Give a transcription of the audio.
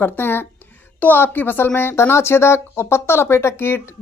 करते हैं तो आपकी फसल में तना छेदक और पत्ता लपेटक कीट